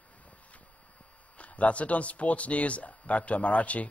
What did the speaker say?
That's it on Sports News. Back to Amarachi